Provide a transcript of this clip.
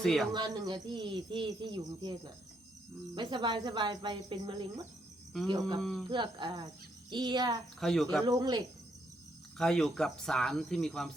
เสี่ยง โรงงานหนึ่งอะที่อยู่กรุงเทพอะ ไปสบายสบายไปเป็นมะเร็งหมดเกี่ยวกับเพือกเจีย เขาอยู่กับ เกี่ยวโรงเหล็ก เขาอยู่กับสารที่มีความ